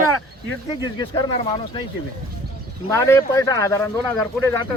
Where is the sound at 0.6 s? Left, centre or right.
Centre.